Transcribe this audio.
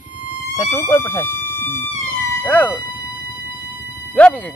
সেইটোও কৈ পঠাইছে।